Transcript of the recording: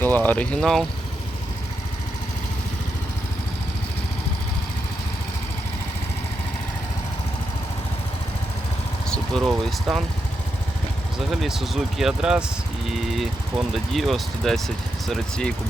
Оригінал. Суперовий стан. Взагалі Suzuki Address і Honda Dio 110 серед цієї.